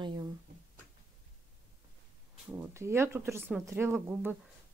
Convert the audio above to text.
Вот. И я тут рассмотрела губы.